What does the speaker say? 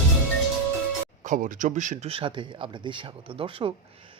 খবর 24 ইন্টুর সাথে আপনাদের স্বাগত। দর্শক,